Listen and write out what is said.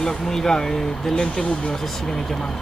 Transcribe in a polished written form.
Della comunità e dell'ente pubblico se si viene chiamato.